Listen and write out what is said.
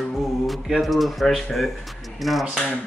Woo, get the little fresh cut. You know what I'm saying?